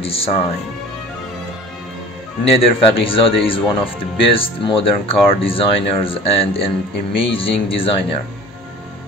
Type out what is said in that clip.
Design. Nader Faghihzadeh is one of the best modern car designers and an amazing designer.